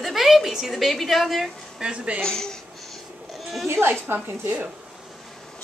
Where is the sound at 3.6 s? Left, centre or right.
Right.